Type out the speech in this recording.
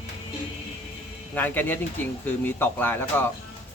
งานแกเนี้ยจริง ๆ คือมีตอกลายแล้วก็